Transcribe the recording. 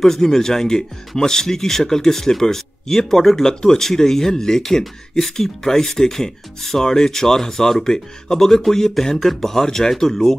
भी मिल जाएंगे, मछली की शक्ल के स्लिपर्स। ये प्रोडक्ट लग तो अच्छी रही है, लेकिन इसकी प्राइस देखें, 4,500 रुपए। अब अगर कोई ये पहनकर बाहर जाए तो लोग